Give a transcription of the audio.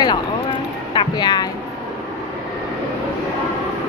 Lỗ tập dài.